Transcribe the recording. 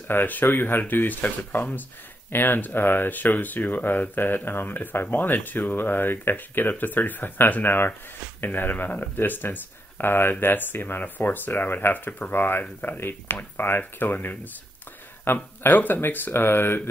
Show you how to do these types of problems, and shows you that if I wanted to actually get up to 35 miles an hour in that amount of distance, that's the amount of force that I would have to provide, about 8.5 kilonewtons. I hope that makes